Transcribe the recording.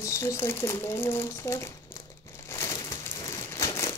It's just like the manual and stuff.